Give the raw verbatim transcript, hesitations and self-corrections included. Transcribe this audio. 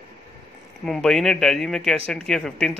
मुंबई ने दिल्ली में cash send किया फिफ्टीन।